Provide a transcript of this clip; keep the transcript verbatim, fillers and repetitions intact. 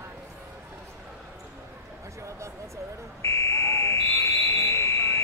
Aren't you on back once already?